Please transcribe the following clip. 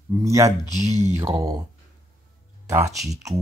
Mi aggiro taciturno.